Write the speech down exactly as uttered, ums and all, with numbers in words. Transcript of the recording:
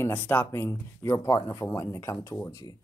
That's stopping your partner from wanting to come towards you.